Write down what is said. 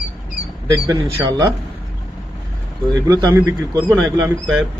দেখবেন ইনশাআল্লাহ। তো এগুলো তো আমি বিক্রি করবো না, এগুলো আমি